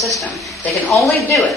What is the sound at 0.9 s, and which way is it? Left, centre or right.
Speech, left.